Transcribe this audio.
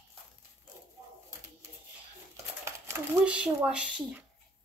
Wishy-washy.